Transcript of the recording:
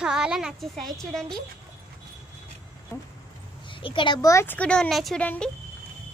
చాలా నచ్చేసాయి చూడండి. ఇక్కడ బర్డ్స్ కూడా ఉన్నాయి చూడండి.